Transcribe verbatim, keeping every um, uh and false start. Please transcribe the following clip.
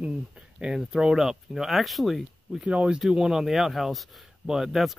And, and throw it up. You know, actually, we could always do one on the outhouse, but that's